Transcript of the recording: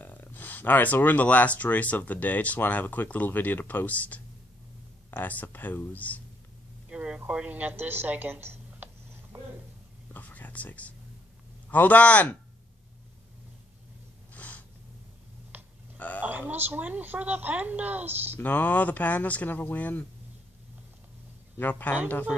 Alright, so we're in the last race of the day. Just want to have a quick little video to post, I suppose. You're recording at this second. Oh, for God's sakes. Hold on! I must win for the pandas! No, the pandas can never win. You're a panda for